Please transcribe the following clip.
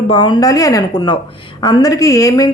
బాగుండాలి అని అనుకున్నావు. అందరికీ ఏమేం